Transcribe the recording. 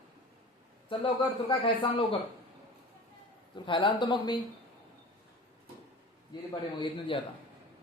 चल लवकर, तुला काय खायचं सांग लवकर, तुला खायला आणतो मग मी. गेली पाठी मग येत नाही आता.